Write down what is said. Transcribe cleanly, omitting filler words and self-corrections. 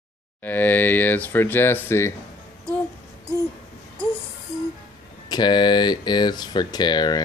J is for Jesse. D D D C. K is for Karen.